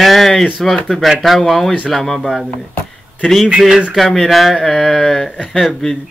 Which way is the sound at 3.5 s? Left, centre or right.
Centre.